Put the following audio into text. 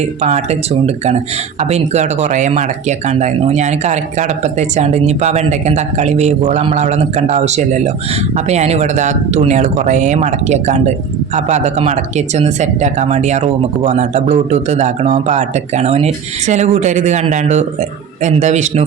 പാട്ട് വെച്ചുകൊണ്ട് നിൽക്കുകയാണ്. അപ്പോൾ എനിക്ക് അവിടെ കുറേ മടക്കിയൊക്കെ ഉണ്ടായിരുന്നു. ഞാൻ കറിക്ക് അടപ്പത്ത് വെച്ചാണ്ട് ഇനിയിപ്പോൾ ആ വെണ്ടയ്ക്കും തക്കാളി വേഗോളം നമ്മളവിടെ നിൽക്കേണ്ട ആവശ്യമില്ലല്ലോ. അപ്പോൾ ഞാനിവിടെ ആ തുണികൾ കുറേ മടക്കി വെക്കാണ്ട്, അപ്പോൾ അതൊക്കെ മടക്കി വെച്ചൊന്ന് സെറ്റാക്കാൻ വേണ്ടി ആ റൂമിലേക്ക് പോകുന്ന കേട്ടോ. ബ്ലൂടൂത്ത് ഇതാക്കണോ, പാട്ടൊക്കെയാണ്. അവന് ചില കൂട്ടുകാർ ഇത് കണ്ടാണ്ട് എന്താ വിഷ്ണു.